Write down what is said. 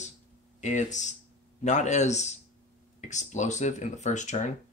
It's not as explosive in the first turn.